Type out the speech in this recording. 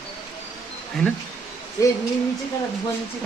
है ना? ए, नीचे करा, धुआं नीचे।